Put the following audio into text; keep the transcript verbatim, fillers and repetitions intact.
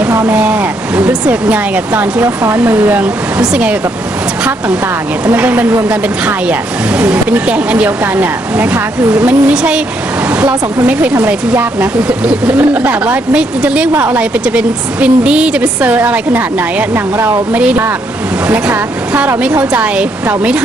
พ่อแม่ รู้สึกไงกับตอนที่เขาฟ้อนเมือง รู้สึกไงกับภาคต่างๆเนี่ยแต่มันเป็นเป็นรวมกันเป็นไทยอ่ะเป็นแกงอันเดียวกันอ่ะนะคะ คือมันไม่ใช่ เราสองคนไม่เคยทำอะไรที่ยากนะ มันแบบว่าไม่จะเรียกว่าอะไรเป็นจะเป็นอินดี้จะเป็นเซอร์อะไรขนาดไหนอะหนังเราไม่ได้ยากนะคะ ถ้าเราไม่เข้าใจเราไม่ทำ